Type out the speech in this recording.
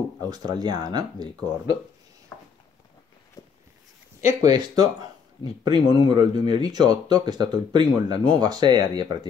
Australiana, vi ricordo. E questo, il primo numero del 2018, che è stato il primo nella nuova serie praticamente.